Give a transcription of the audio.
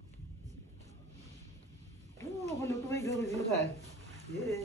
Oh, hnuk mai go ju thai.